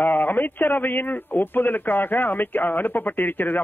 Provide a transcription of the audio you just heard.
அமைச்சரவையின் ஒப்புதலுக்காக அனுப்பப்பட்டிருக்கிறது.